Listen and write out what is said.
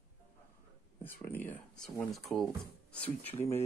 This one here. So one's called Sweet Chili Mayo.